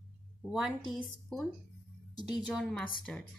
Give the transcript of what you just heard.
1 teaspoon Dijon mustard.